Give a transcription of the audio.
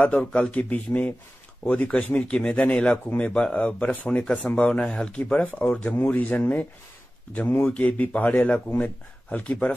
और कल के बीच में ओदी कश्मीर के मैदानी इलाकों में बर्फ होने का संभावना है, हल्की बर्फ, और जम्मू रीजन में, जम्मू के भी पहाड़ी इलाकों में हल्की बर्फ।